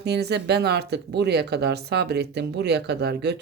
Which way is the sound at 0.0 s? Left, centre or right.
Right.